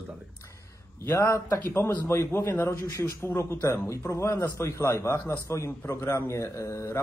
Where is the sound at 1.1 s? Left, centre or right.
Left.